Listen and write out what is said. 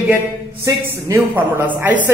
Get 6 new formulas. I